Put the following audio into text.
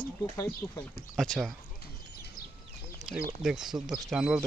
2525। अच्छा, देख जानवर।